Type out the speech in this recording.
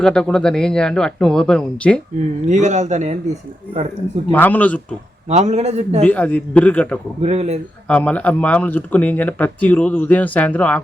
కట్టకుండా దాన్ని ఏం చేయాలంటే అట్ను ఓపెన్ ఉంచి ఈగలాలతోనే అని తీసి కడతా. మామూలు జుట్టు. మామూలుగానే జుట్టు. అది బిర్రు కట్టకు. బిరగలేదు. మళ్ళీ మామూలు జుట్టుకుని ఏం చేయాలంటే ప్రతిరోజు ఉదయం సాయంత్రం.